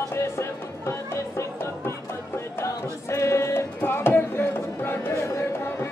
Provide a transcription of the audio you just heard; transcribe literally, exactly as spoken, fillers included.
बाबे से।